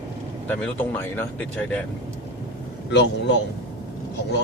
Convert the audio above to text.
แต่ไม่รู้ตรงไหนนะ ติดชายแดน ลองของลองของลอง